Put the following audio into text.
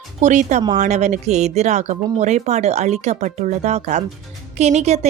குறித்த மாணவனுக்கு எதிராகவும் முறைப்பாடு அளிக்கப்பட்டுள்ளதாக கினிகத்தை.